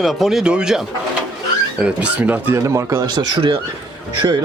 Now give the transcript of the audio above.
Ve Pony'yi döveceğim. Evet, bismillah diyelim arkadaşlar. Şuraya şöyle.